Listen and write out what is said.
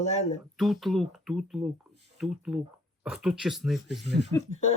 Зелене. Тут лук, тут лук, тут лук. А хто чесник із них?